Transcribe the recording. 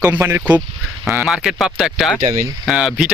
কোম্পানির খুব মার্কেট প্রাপ্ত একটা ভিটামিন।